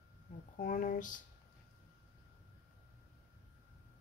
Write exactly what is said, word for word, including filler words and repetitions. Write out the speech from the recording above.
No corners.